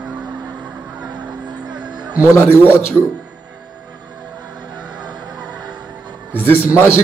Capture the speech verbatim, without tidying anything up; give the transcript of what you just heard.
Mona dey watch you. Is this magic?